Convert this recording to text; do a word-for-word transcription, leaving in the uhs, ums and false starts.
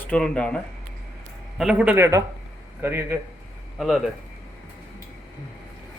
Restaurant ആണ്. നല്ല ഫുഡല്ലേ ചേട്ടാ? കറിയൊക്കെ നല്ലതല്ലേ?